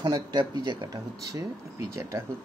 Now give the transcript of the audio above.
এখন একটা পিজা কাটা হচ্ছে। পিজাটা।